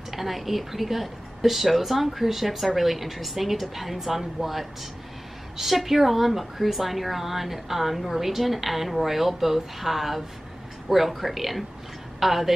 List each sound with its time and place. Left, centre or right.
0.1 s a woman's voice: centre